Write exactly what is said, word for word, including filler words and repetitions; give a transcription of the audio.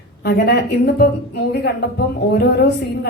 അങ്ങനെ ഇന്നിപ്പം മൂവി കണ്ടപ്പം ഓരോരോ സീൻ.